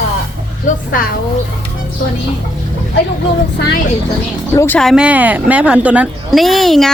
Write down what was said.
ลูกสาวตัวนี้ เอ้ยลูกไส้ไอ้ตัวนี้ ลูกชายแม่แม่พันธุ์ตัวนั้น นี่ไง